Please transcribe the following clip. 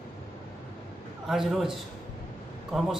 આજ રોજ કોમર્સ.